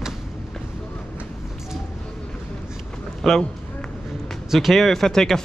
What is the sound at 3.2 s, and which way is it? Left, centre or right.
Run, centre.